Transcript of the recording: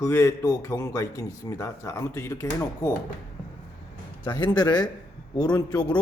그 외에 또 경우가 있긴 있습니다. 자, 아무튼 이렇게 해놓고, 자, 핸들을 오른쪽으로.